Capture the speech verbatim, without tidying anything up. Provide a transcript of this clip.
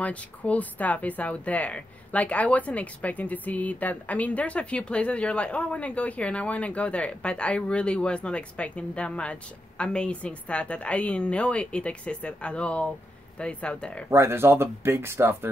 Much cool stuff is out there. Like, I wasn't expecting to see that. I mean, there's a few places you're like, oh, I want to go here and I want to go there. But I really was not expecting that much amazing stuff that I didn't know it, it existed at all that is out there. Right, there's all the big stuff. There's